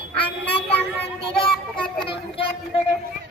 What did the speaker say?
ಅಣ್ಣ ತಮ್ಮಂದಿರು, ಅಕ್ಕ ತಂಗಿಯಂದಿರು.